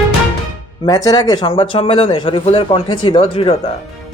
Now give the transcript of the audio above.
ম্যাচের আগে সংবাদ সম্মেলনে শরীফুলের কণ্ঠে ছিল দৃঢ়তা।